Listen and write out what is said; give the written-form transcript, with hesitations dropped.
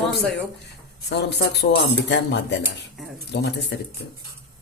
Soğan da yok. Sarımsak, soğan biten maddeler. Evet. Domates de bitti.